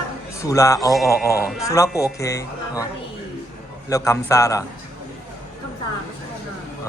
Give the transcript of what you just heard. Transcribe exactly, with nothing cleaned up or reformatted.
สุราอ๋ออ๋ออ๋อสุราก็โอเคอ๋อ แล้วคำซาล่ะ คำสาก็ชอบมาก。